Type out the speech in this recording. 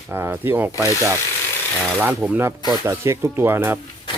ที่ออกไปจาก ร้านผมนะครับก็จะเช็คทุกตัวนะครับ